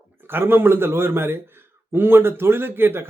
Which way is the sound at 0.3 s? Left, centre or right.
Right.